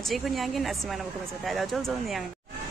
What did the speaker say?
Jeko nianggen na·simangna uko mesoktaia, da·o joljol niang.